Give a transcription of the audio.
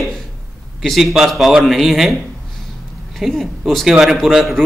किसी के पास पावर नहीं है, ठीक है, तो उसके बारे में पूरा।